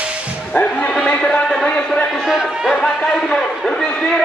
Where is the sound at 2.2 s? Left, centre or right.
Centre.